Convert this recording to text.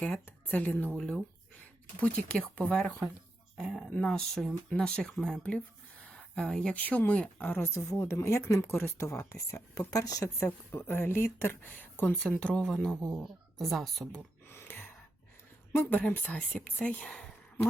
Це лінолеум, будь-яких поверхонь наших меблів. Якщо ми розводимо, як ним користуватися? По-перше, це літр концентрованого засобу. Ми беремо засіб цей.